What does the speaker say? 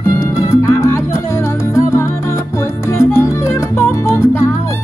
Caballo le dan sabana, pues tiene el tiempo contado.